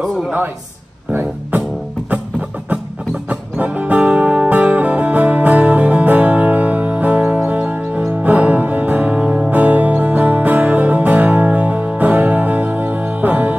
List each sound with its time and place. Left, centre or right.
3.3 s music: right